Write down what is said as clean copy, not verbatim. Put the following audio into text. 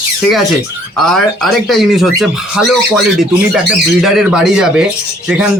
ঠিক আছে। আর আরেকটা জিনিস হচ্ছে ভালো কোয়ালিটি, তুমি একটা ব্রিডারের বাড়ি যাবে, সেখান।